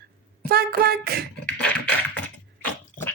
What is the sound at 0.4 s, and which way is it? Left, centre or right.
Speech, right.